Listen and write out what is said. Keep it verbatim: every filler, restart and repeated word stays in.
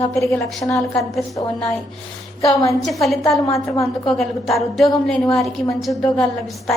పెరిగే లక్షణాలు కనిపిస్తూ ఉన్నాయి. ఇక మంచి ఫలితాలు మాత్రం అందుకోగలుగుతారు. ఉద్యోగం లేని వారికి మంచి ఉద్యోగాలు లభిస్తాయి.